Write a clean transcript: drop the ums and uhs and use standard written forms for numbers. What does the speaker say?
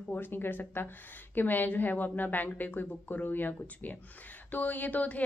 Force नहीं कर सकता कि मैं जो है वो अपना बैंक डे कोई बुक करूँ या कुछ भी है। तो ये तो थे।